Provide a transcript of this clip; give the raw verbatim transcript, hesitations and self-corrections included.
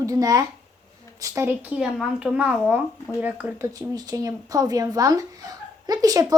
Trudne. cztery kile mam, to mało. Mój rekord oczywiście nie powiem wam. Napiszę po.